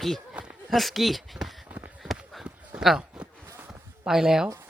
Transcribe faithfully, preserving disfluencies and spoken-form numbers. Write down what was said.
กี้ฮัสกี้อ้าว ไปแล้ว